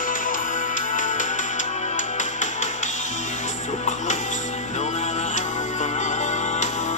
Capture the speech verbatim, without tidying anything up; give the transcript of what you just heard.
So close, no matter how far.